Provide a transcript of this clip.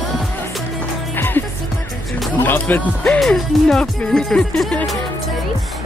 Nothing. Nothing.